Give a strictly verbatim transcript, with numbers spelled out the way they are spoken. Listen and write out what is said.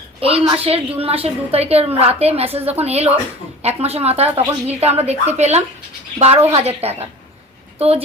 এই মাসের জুন মাসের দু তারিখের রাতে মেসেজ যখন এলো এক মাসের মাথায়, তখন বিলটা আমরা দেখতে পেলাম বারো হাজার টাকা। তো।